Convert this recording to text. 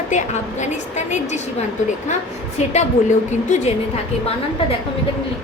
আফগানিস্তানের যে সীমান্ত রেখা সেটা বলেও কিন্তু জেনে থাকে। বানানটা দেখো, আমি এখানে।